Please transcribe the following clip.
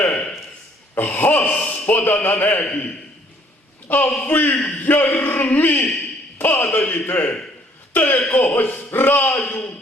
Господа на небі, а ви в ярмі падаєте та якогось раю.